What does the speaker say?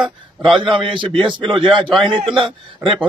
రాజీనామా చేసి బీఎస్పీలో జాయిన్ అవుతున్నా. రేపు.